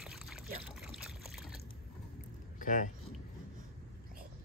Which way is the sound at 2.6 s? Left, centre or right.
Left.